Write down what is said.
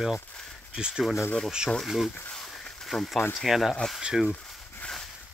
Just doing a little short loop from Fontana up to